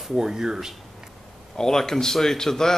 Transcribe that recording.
4 years. All I can say to that.